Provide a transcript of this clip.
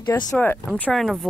Guess what? I'm trying to